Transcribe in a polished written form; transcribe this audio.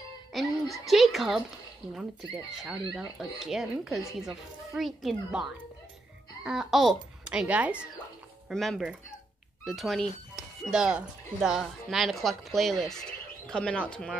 And Jacob, he wanted to get shouted out again because he's a freaking bot. Oh, and guys, remember the 9 o'clock playlist coming out tomorrow.